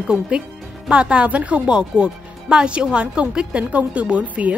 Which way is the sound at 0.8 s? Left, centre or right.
Centre.